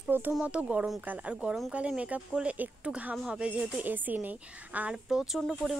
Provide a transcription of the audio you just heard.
প্রথমত গরমকাল, আর গরমকালে মেকআপ করলে একটু ঘাম হবে, যেহেতু এসি নেই, আর প্রচণ্ড পরিমাণে।